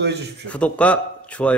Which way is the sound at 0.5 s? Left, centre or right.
Centre.